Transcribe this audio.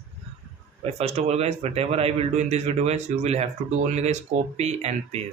First of all guys, whatever I will do in this video guys, you will have to do only guys copy and paste.